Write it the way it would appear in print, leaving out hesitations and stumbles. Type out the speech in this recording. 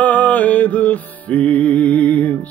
The fields.